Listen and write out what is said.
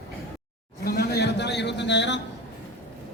அதனால ஏறத்தாழ 25,000.